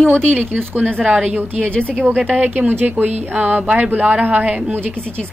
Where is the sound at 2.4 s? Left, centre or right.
Right.